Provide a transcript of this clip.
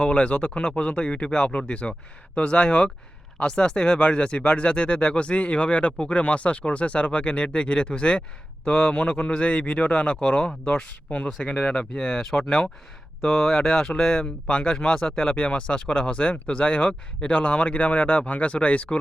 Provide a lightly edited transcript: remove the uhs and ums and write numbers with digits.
বলে যতক্ষণ না পর্যন্ত ইউটিউবে আপলোড দিছো। তো যাই হোক, আস্তে আস্তে এভাবে বাড়ি যাচ্ছি। বাড়ি যেতে যেতে দেখছি এইভাবে একটা পুকুরে মাছ চাষ করছে, চারপাকে নেট দিয়ে ঘিরে থুছে। তো মনে করলো যে এই ভিডিওটা না করো, 10-15 সেকেন্ডের একটা শর্ট নাও। তো এটা আসলে পাঙ্গাস মাছ আর তেলাপিয়া মাছ চাষ করা হচ্ছে। তো যাই হোক, এটা হলো আমার গ্রামের একটা ভাঙ্গাচোরা স্কুল।